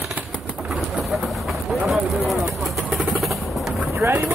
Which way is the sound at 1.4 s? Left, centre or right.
Centre.